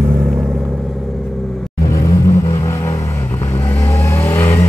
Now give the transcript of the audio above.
(no speech)